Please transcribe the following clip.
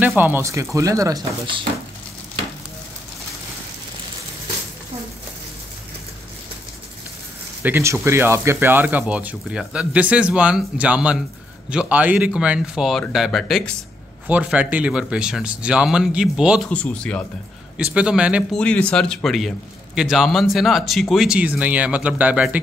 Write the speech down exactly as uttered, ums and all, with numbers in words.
Farm house के खोलें ज़रा शाबाश। लेकिन शुक्रिया आपके प्यार का, बहुत शुक्रिया। This is one जामन जो I recommend for diabetics, for fatty liver patients. जामन की बहुत खसूसियात हैं, इस पर तो मैंने पूरी रिसर्च पढ़ी है कि जामन से ना अच्छी कोई चीज़ नहीं है, मतलब डायबिटिक।